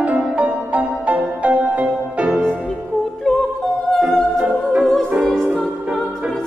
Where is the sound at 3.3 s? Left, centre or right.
Centre.